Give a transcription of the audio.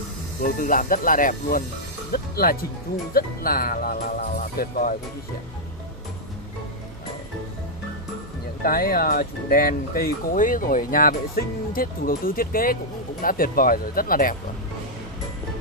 Chủ đầu tư làm rất là đẹp luôn, rất là chỉnh chu, rất là tuyệt vời quý vị chị ạ. Đấy. Những cái trụ đèn, cây cối rồi nhà vệ sinh, chủ đầu tư thiết kế cũng đã tuyệt vời rồi, rất là đẹp rồi.